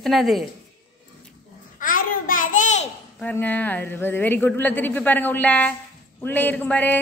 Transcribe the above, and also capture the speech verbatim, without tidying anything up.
எத்தனது? அறுபது. பாருங்க, அறுபது. Very good. உள்ள திருப்பி பாருங்க, உள்ள உள்ளே இருக்கும் பாரு.